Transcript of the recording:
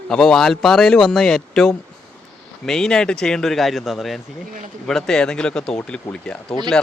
അപ്പോൾ വാൽപ്പാറയിൽ വന്ന ഏറ്റവും മെയിനായിട്ട് ചെയ്യേണ്ട ഒരു കാര്യം എന്താണെന്ന് അറിയാം എനിക്ക്? ഇവിടുത്തെ ഏതെങ്കിലുമൊക്കെ തോട്ടിൽ കുളിക്കുക. തോട്ടിൽ.